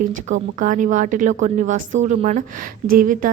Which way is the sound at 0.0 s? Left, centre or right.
Right.